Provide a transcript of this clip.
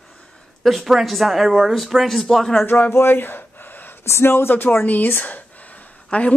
There's branches out everywhere. There's branches blocking our driveway. The snow is up to our knees. I